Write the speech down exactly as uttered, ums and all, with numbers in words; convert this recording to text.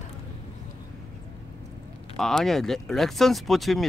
아, 아니야, 레, 렉선 스포츠입니다.